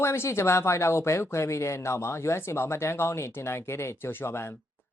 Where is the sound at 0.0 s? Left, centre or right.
Left.